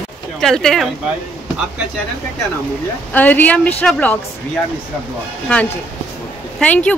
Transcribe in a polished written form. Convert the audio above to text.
चलते हैं हम। बाय। आपका चैनल का क्या नाम हो गया? रिया मिश्रा ब्लॉग्स। रिया मिश्रा ब्लॉग। हाँ जी, thank you.